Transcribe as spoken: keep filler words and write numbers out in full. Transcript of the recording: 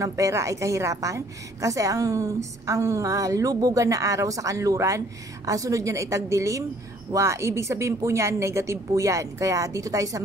Ng pera ay kahirapan kasi ang ang uh, lubugan na araw sa kanluran, uh, sunod niyan ay tagdilim. Wa, ibig sabihin po niyan, negative po yan. Kaya dito tayo sa